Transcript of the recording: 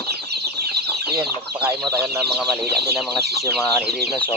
So yun, magpakain mo tayo ng mga maliit natin ng mga sisiw mga kanative, no? So